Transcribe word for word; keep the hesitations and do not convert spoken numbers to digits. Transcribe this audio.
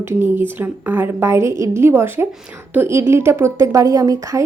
নিয়ে গিয়েছিলাম। আর বাইরে ইডলি বসে, তো ইডলিটা প্রত্যেকবারই আমি খাই।